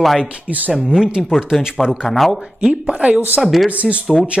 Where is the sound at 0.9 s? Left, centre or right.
Centre.